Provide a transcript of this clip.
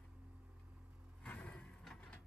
(no speech)